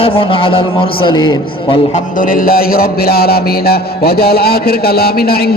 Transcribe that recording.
আলাল মুরসালিন ওয়ালহামদুলিল্লাহি রাব্বিল আলামিন। ওয়াজাল আখির কালামিনা।